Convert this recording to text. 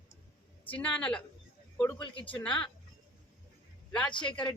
చిన్నాన్నల కొడుకులకి ఇచ్చున్న రాజశేఖర.